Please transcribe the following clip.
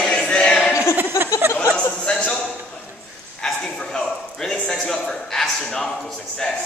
Is there. You know what else is essential? Asking for help really sets you up for astronomical success.